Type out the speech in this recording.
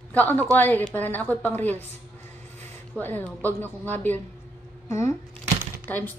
Kaon ko ani kay para na ako'y pang reels. Wa na no, bag na ko ngabil. Times.